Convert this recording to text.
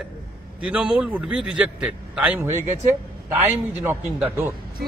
Trinamool would be rejected. Time হয়ে গেছে, time is knocking the door.